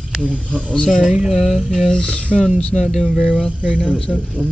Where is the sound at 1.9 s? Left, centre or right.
Left.